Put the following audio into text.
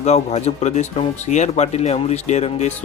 અગાઉ ભાજપ પ્રદેશ પ્રમુખ સીઆર પાટીલે અમરીશ ડેર અંગે.